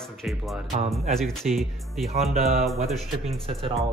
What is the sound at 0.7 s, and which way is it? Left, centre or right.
Speech, right.